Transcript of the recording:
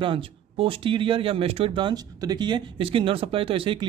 Branch, posterior या mastoid branch, तो देखिए इसकी नर्व सप्लाई तो ऐसे ही।